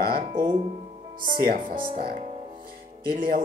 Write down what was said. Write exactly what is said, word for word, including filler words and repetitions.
Ou se afastar. Ele é o